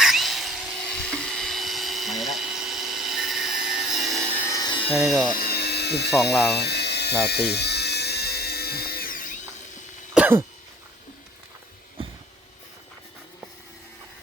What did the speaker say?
ไม่ละ แค่นี้ก็22 ราว ราวตี